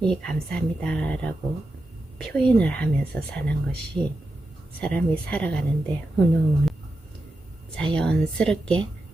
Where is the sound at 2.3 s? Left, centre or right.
Centre.